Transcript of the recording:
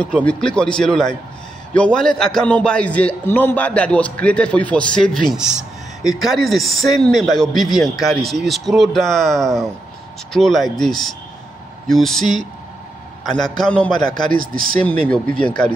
Chrome. You click on this yellow line. Your wallet account number is the number that was created for you for savings. It carries the same name that your BVN carries. If you scroll down, scroll like this, you will see an account number that carries the same name your BVN carries.